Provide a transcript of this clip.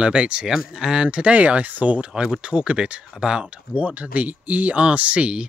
Bates here, and today I thought I would talk a bit about what the ERC